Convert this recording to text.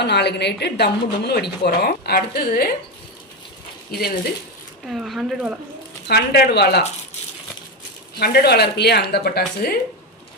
நாளைக்கு நைட்டு டம்மு டம்முன்னு வெடிக்க போகிறோம். அடுத்தது இது என்னது? 100 வாலா. 100 வாலா. 100 வாலா இருக்கு இல்லையா, அந்த பட்டாசு.